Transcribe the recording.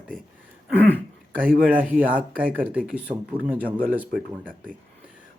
काही वेळा ही आग काय करते की संपूर्ण जंगलच पेटवून टाकते.